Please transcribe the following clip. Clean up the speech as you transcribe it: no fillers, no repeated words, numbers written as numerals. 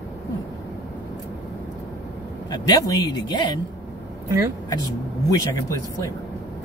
I definitely eat it again. Yeah. I just wish I could place the flavor.